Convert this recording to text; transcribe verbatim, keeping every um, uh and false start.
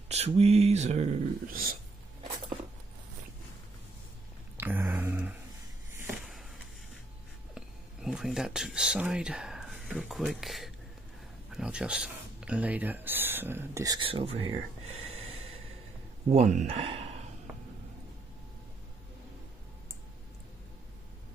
Tweezers. Um, moving that to the side real quick, and I'll just lay the uh, discs over here. One.